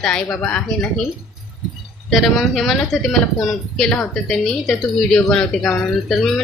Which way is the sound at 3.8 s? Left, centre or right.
Centre.